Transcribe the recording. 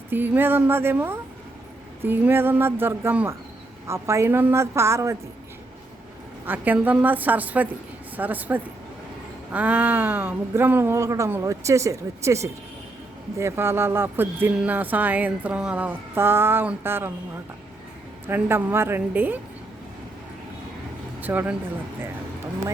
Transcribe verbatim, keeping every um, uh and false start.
తీగ మీద ఉన్నదేమో, తీగ మీద ఉన్నది దుర్గమ్మ, ఆ పైన ఉన్నది పార్వతి, ఆ కింద ఉన్నది సరస్వతి. సరస్వతి ముగ్గురమ్మలు మూలకటమ్మలు వచ్చేసారు వచ్చేసారు. దీపాలు అలా పొద్దున్న సాయంత్రం అలా వస్తూ ఉంటారన్నమాట. రండమ్మ రండి. చూడండి ఎలా తేలుతున్నాయి.